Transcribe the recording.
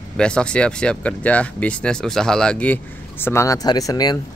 Besok siap-siap kerja, bisnis, usaha lagi. Semangat hari Senin.